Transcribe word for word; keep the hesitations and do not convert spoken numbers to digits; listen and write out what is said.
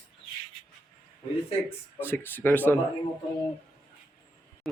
Pwede six. Pag Six person. Baba nimo tong.